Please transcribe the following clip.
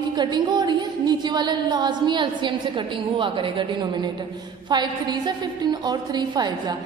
की कटिंग हो रही है, नीचे वाला लाजमी एलसीएम से कटिंग हुआ करेगा डिनोमिनेटर। 5 3 ज़ा 15 और 3 5 ज़ा।